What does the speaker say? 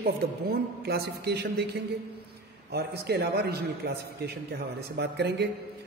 Of the bone classification देखेंगे और इसके अलावा रीजनल क्लासिफिकेशन के हवाले से बात करेंगे।